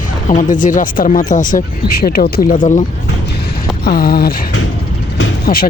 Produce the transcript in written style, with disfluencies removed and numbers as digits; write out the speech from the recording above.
আমাদের যে রাস্তার মাথা আছে সেটাও তুলে ধরলাম। আর আশা।